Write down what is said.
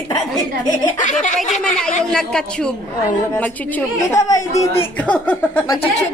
Hindi, pwede man na yung nagka-tube. Mag-tube. Kita ba ididi ko? Mag-tube.